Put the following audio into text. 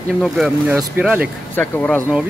Немного спиралек всякого разного вида.